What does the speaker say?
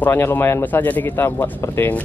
Ukurannya lumayan besar, jadi kita buat seperti ini.